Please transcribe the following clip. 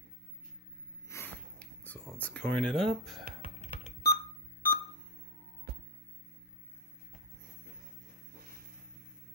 So let's coin it up.